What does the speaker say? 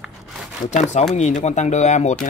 160.000 cho con tăng đơ A1 như.